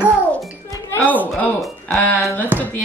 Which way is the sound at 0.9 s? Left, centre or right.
Left.